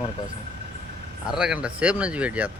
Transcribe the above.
కోసం అరగంట సేపు నుంచి వెయిట్ చేస్తాం.